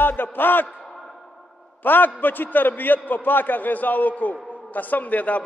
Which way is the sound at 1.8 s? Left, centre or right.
Left.